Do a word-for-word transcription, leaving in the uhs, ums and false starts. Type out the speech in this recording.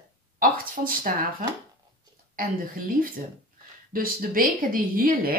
Acht van staven en de geliefde. Dus de beker die hier ligt.